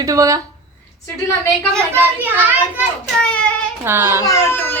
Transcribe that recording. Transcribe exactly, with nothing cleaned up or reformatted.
स्वीटू बघा. स्वीटूला मेकअप हा. आवडतो.